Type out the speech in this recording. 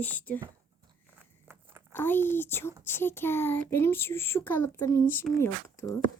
Düştü. Ay çok şeker. Benim şu kalıpta minişim yoktu.